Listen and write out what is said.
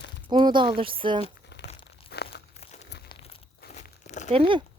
Bunu da alırsın. Değil mi?